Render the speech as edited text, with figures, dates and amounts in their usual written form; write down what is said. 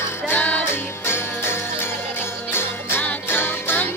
Dari pengacau.